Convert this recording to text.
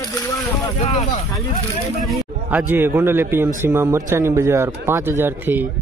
આજે ગોંડલ એપીએમસીમાં મરચાની બજાર 5000થી.